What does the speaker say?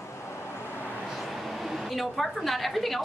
You know, apart from that, everything else